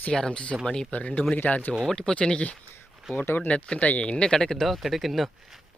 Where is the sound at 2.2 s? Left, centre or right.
Left.